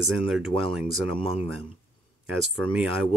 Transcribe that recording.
Is in their dwellings and among them. As for me, I will.